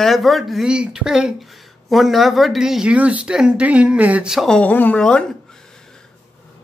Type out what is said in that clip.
Whenever the Houston team hits a home run,